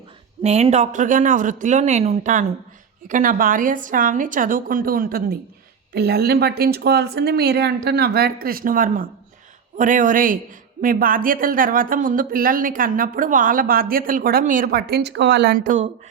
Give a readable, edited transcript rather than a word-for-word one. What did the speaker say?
నేను డాక్టర్గా నా వృత్తిలో నేను ఉంటాను. ఇక నా భార్య శ్రావణి చదువుకుంటూ ఉంటుంది. పిల్లల్ని పట్టించుకోవాల్సింది మీరే అంటూ నవ్వాడు కృష్ణవర్మ. ఒరే ఒరే, మీ బాధ్యతల తర్వాత ముందు పిల్లల్ని కన్నప్పుడు వాళ్ళ బాధ్యతలు కూడా మీరు పట్టించుకోవాలంటూ.